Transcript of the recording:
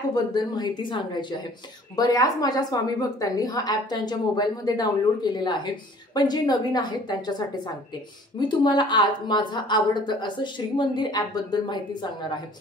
बद्दल माहिती सांगायची आहे. बऱ्याच माझ्या स्वामी भक्तांनी हा ॲप त्यांच्या मोबाईलमध्ये डाउनलोड केलेला आहे, पण जे नवीन आहेत त्यांच्यासाठी सांगते. मी तुम्हाला आज माझा आवडतं असं श्रीमंदिर ॲपबद्दल माहिती सांगणार आहे.